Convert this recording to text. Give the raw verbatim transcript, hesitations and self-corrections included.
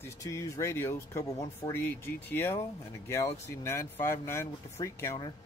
These two used radios, Cobra one forty-eight G T L and a Galaxy nine five nine with the freak counter.